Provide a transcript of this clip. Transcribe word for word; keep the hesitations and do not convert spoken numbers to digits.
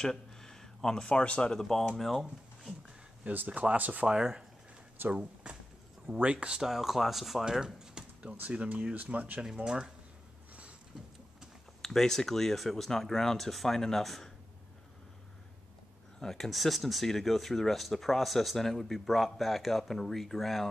It. On the far side of the ball mill is the classifier. It's a rake style classifier. Don't see them used much anymore. Basically, if it was not ground to fine enough uh, consistency to go through the rest of the process, then it would be brought back up and reground.